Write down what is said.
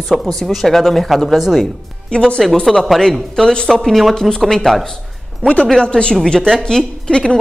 Sua possível chegada ao mercado brasileiro. E você, gostou do aparelho? Então deixe sua opinião aqui nos comentários. Muito obrigado por assistir o vídeo até aqui, clique no